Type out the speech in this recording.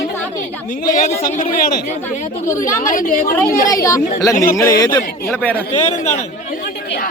നിങ്ങൾ ഏത് സംഘടനയാണ്? അല്ല, നിങ്ങൾ ഏത്, നിങ്ങളെ പേരാ? പേരെന്താണ്?